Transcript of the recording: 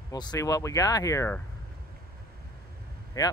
We'll see what we got here. Yep.